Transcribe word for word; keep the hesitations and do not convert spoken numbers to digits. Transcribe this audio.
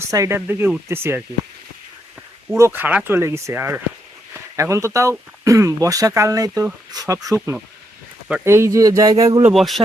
সাইডের দিকে উঠতেছি আর কি। পুরো খাড়া চলে গেছে। আর এখন তো তাও বর্ষাকাল নেই, তো সব শুকনো, বাট এই যে জায়গাগুলো বর্ষা।